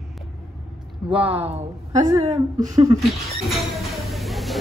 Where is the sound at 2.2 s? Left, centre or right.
Right.